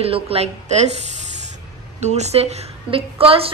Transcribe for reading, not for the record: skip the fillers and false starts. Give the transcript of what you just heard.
Look like this दूर से, because.